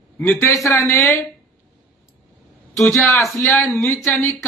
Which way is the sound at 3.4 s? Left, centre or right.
Left.